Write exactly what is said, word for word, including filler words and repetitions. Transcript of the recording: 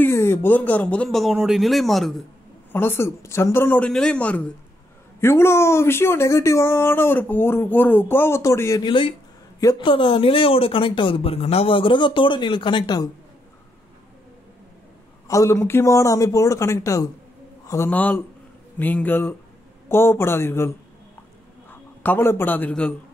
புதன்காரன் புதன் பகவானுடைய நிலை மாறுது, மனசு சந்திரனோட நிலை மாறுது. இவ்வளோ விஷயம் நெகட்டிவான ஒரு ஒரு ஒரு கோபத்தோடைய நிலை எத்தனை நிலையோட கனெக்ட் ஆகுது பாருங்க. நவ கிரகத்தோட நிலை கனெக்ட் ஆகுது, அதில் முக்கியமான அமைப்போடு கனெக்ட் ஆகுது. அதனால் நீங்கள் கோவப்படாதீர்கள், கவலைப்படாதீர்கள்.